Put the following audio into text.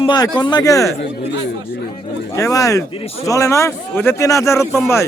ভাই কন্যাকে কে ভাই চলে না? ওই যে 3000 উত্তম ভাই।